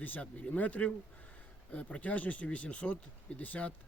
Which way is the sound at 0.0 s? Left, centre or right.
Left.